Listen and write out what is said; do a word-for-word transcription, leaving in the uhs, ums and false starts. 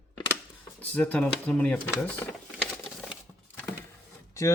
Size tanıtımını yapacağız.